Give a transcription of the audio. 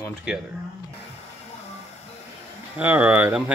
One together. All right, I'm